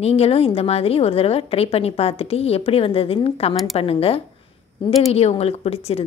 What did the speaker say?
நீங்களும் இந்த மாதிரி ஒரு தடவை ட்ரை பண்ணி பார்த்துட்டு எப்படி வந்ததுன்னு கமெண்ட் பண்ணுங்கள். இந்த வீடியோ உங்களுக்கு பிடிச்சிருந்து.